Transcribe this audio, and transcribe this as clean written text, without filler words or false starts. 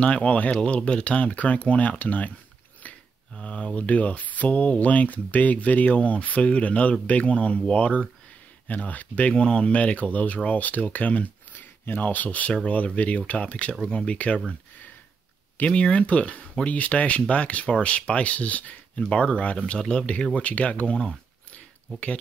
Night while I had a little bit of time to crank one out tonight. We'll do a full-length big video on food, another big one on water, and a big one on medical. Those are all still coming, and also several other video topics that we're going to be covering. Give me your input. What are you stashing back as far as spices and barter items? I'd love to hear what you got going on. We'll catch